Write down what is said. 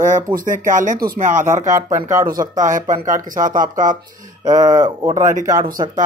पूछते हैं क्या लें, तो उसमें आधार card, pan card हो सकता है, पैन कार्ड के साथ आपका voter ID card हो सकता।